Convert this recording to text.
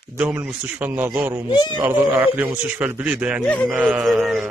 داهم المستشفى الناظور والأرض العقلية ومستشفى البليده، يعني ما.